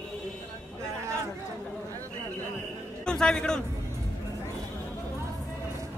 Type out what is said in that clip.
साहेब इकडून.